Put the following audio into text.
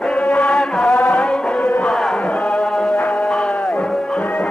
เพื่อนเอ๋ยเพื่อนเอ๋ย